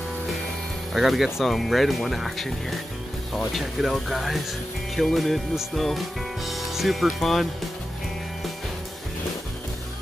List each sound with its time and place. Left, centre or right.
0.9 s speech: centre